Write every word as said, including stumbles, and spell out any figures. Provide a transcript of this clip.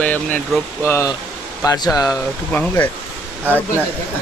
ભાઈ અમને ડ્રોપ પાછા ટૂંકમાં શું કે આ રીતના.